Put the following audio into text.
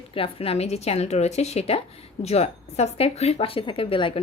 Craft নামে যে চ্যানেলটা রয়েছে সেটা সাবস্ক্রাইব করে পাশে থাকা বেল আইকন।